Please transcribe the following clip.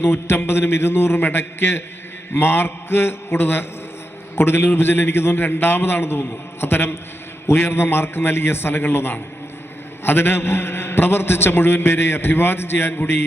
150-നും 200-നും ഇടയ്ക്ക് മാർക്ക് കൊടുത്ത കൊടുങ്ങല്ലൂർ ഉപജില്ല എനിക്ക് തോന്നുന്നു രണ്ടാമതാണെന്ന് തോന്നുന്നു. അത്തരം ഉയർന്ന മാർക്ക് നൽകിയ സ്ഥലങ്ങളിലൊന്നാണ്. അതിന് പ്രവർത്തിച്ച മുഴുവൻ പേരെ അഭിവാദ്യം ചെയ്യാൻ കൂടി.